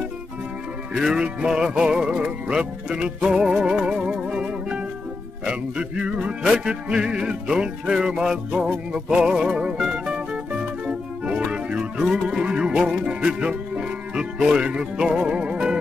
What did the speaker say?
Here is my heart wrapped in a song, and if you take it, please don't tear my song apart. For if you do, you won't be just destroying a song.